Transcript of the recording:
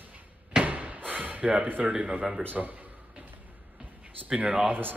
Yeah, I'll be 30 in November, so just being in an office.